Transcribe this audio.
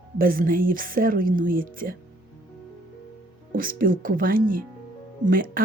Без неї все руйнується. У спілкуванні ми